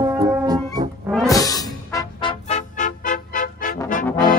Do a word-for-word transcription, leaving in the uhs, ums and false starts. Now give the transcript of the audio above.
(no speech)